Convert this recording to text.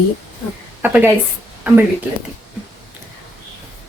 അപ്പൊ ഗൈസ്, നമ്മൾ വീട്ടിലെത്തി.